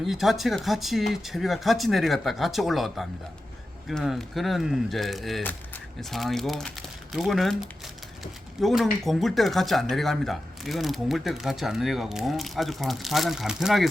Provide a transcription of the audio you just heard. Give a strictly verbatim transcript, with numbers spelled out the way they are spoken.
이 자체가 같이 채비가 같이 내려갔다 같이 올라왔다 합니다. 그, 그런 이제 예, 상황이고, 요거는 요거는 공굴대가 같이 안 내려갑니다. 이거는 공굴대가 같이 안 내려가고 아주 가, 가장 간편하게.